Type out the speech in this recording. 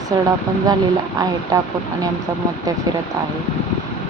सडा पण झालेला आहे टाकून आणि आमचा मोत्या फिरत आहे.